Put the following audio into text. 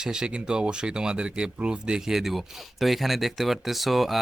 শেষে কিন্তু অবশ্যই তোমাদেরকে প্রুফ দেখিয়ে দিব। তো এখানে দেখতে পারতেছো।